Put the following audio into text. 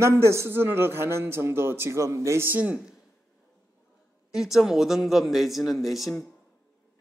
전남대 수준으로 가는 정도, 지금 내신 1.5등급 내지는 내신.